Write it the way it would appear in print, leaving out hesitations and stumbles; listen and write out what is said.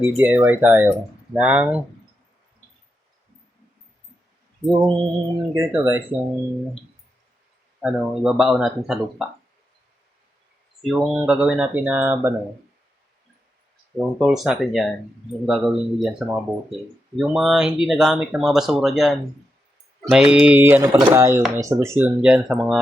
DIY tayo ng yung ganito guys, yung ano, ibabao natin sa lupa. Yung gagawin natin na ano, yung tools natin dyan, yung gagawin ko dyan sa mga bote. Yung mga hindi nagamit na mga basura dyan. May ano pala tayo, may solusyon dyan sa mga